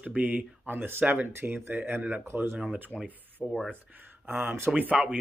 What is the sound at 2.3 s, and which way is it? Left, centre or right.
Speech, right.